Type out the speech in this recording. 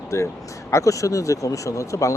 আকর্ষণীয় যে কমিশন হচ্ছে।